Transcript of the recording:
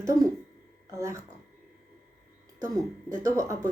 Тому легко. Тому для того, аби